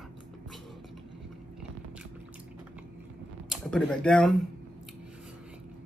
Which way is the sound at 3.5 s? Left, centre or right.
Centre.